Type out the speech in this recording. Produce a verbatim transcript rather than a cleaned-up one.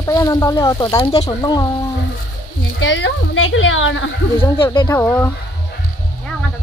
Bây giờ nó tao liều tổ tay chơi xuống đông rồi. Nhà chơi lúc đây cái liều nè. Đi trong chơi đây thôi.